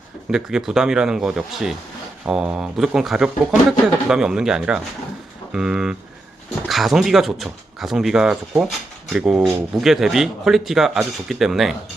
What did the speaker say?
근데 그게 부담이라는 것 역시 무조건 가볍고 컴팩트해서 부담이 없는 게 아니라 가성비가 좋죠. 가성비가 좋고 그리고 무게 대비 퀄리티가 아주 좋기 때문에.